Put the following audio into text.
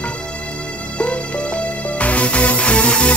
(no speech)